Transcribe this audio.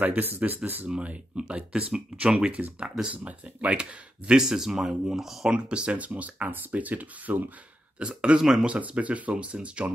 Like this is my, like this John Wick is that, this is my thing. Like this is my 100% most anticipated film. This is my most anticipated film since John